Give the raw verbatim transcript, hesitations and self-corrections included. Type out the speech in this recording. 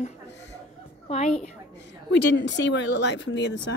White. We didn't see what it looked like from the other side.